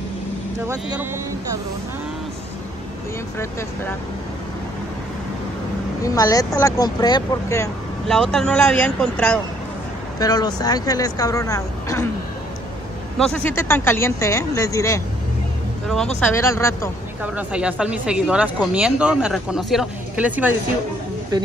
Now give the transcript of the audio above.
Les voy a enseñar un poco, cabronas. Estoy enfrente esperando. Mi maleta la compré porque la otra no la había encontrado. Pero Los Ángeles, cabronas. No se siente tan caliente, ¿eh? Les diré. Pero vamos a ver al rato. Cabronas, allá están mis seguidoras comiendo. Me reconocieron. ¿Qué les iba a decir?